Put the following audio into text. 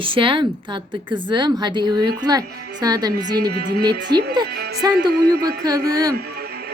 Ayşem, tatlı kızım, hadi iyi uykular. Sana da müziğini bir dinleteyim de sen de uyu bakalım.